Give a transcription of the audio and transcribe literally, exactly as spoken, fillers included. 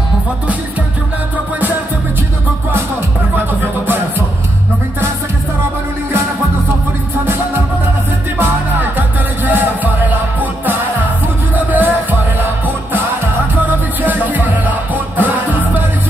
Ho fatto un disco, anche un altro, poi il terzo e mi uccido col quarto. Per quanto fiato perso. Non mi interessa che sta roba non ingrana quando soffro l'insonnia ma dormo da una settimana. E canto leggero, non fare la puttana. Fuggi da me, non fare la puttana. Ancora mi cerchi, non fare la puttana. Tu speri.